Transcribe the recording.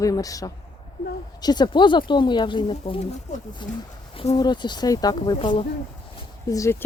Вимерша. Да. Чи це поза тому, я вже й не пам'ятаю. В тому році все і так випало з життя.